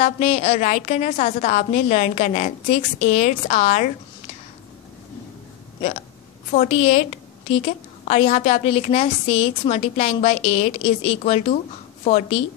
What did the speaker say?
आपने राइट करना है और साथ साथ आपने लर्न करना है। 6 8s are 48, ठीक है। और यहाँ पे आपने लिखना है 6 multiplying by 8 is equal to 48।